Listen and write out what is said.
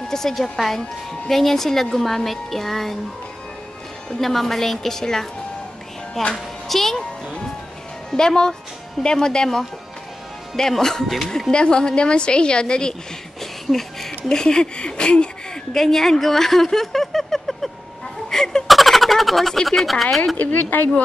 Dito sa Japan, ganyan sila gumamit. Yan. Pag namamalengke sila. Yan. Ching! Demo. Demo, demo. Demo. Demo? Demo. Demonstration. Dali. Ganyan, ganyan, ganyan gumamit. Tapos, if you're tired.